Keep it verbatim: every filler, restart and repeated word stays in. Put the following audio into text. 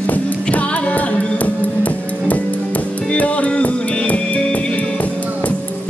かなる夜に。